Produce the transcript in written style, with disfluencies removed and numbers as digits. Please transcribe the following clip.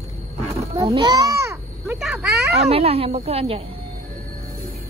โอ้ไม่เอา ไม่ต้องเอา เอาไหมล่ะแฮมเบอร์เกอร์อันใหญ่